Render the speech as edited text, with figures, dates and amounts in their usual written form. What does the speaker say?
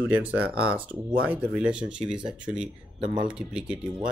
Students are asked why the relationship is actually the multiplicative.